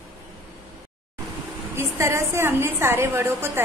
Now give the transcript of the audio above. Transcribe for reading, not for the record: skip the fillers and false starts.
इस तरह से हमने सारे वड़ों को।